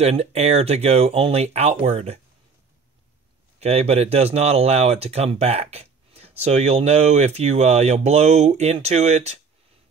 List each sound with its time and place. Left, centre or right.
0.0 s speech: right
3.5 s speech: right